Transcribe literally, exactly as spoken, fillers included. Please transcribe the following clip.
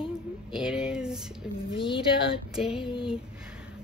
It is Vita Day.